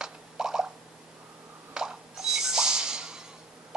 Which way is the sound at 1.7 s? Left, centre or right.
Centre.